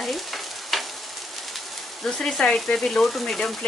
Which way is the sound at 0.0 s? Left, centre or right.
Centre.